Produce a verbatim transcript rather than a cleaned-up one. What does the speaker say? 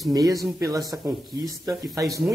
Mesmo pela essa conquista, que faz muito